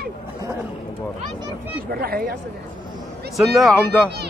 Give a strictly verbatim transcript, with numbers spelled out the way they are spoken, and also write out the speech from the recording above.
تبارك الله. مش بالراحة هي أصلا. سنة يا عمدة؟